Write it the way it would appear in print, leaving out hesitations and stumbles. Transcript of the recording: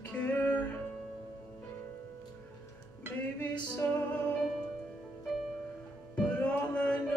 Care. Maybe so, but all I know.